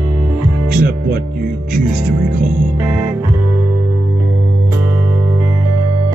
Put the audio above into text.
Except what you choose to recall.